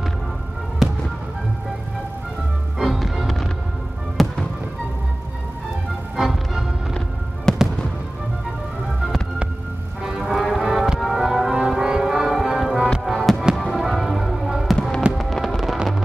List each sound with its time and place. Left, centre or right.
2.8 s music: centre
6.1 s music: centre
7.5 s fireworks: centre
10.0 s music: centre
10.3 s music: centre
13.6 s fireworks: centre
14.8 s music: centre
15.1 s music: centre